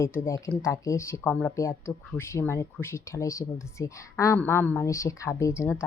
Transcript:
এই তো দেখেন তাকে, সে কমলা পেয়ে এত খুশি, মানে খুশির ঠেলায় সে বলতেছে আম আম, মানে সে খাবে, এই জন্য।